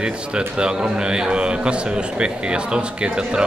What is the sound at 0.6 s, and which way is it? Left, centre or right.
A man's voice, right.